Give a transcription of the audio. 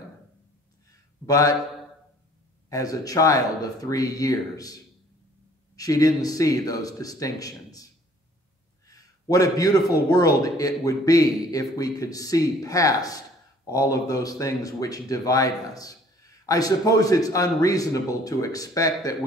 But as a child of 3 years, she didn't see those distinctions. What a beautiful world it would be if we could see past all of those things which divide us. I suppose it's unreasonable to expect that